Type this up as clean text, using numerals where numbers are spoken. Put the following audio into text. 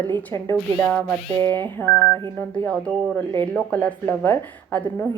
ಅಲ್ಲಿ ಚೆಂಡು ಗಿಡ ಮತ್ತು ಇನ್ನೊಂದು ಯಾವುದೋ yellow colour flower ಅದನ್ನು.